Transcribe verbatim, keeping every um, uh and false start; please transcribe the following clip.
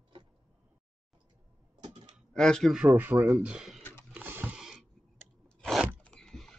Asking for a friend.